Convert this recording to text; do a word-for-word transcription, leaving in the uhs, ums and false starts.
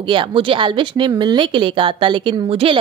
गया। मुझे एल्विश ने मिलने के लिए कहा था, लेकिन मुझे।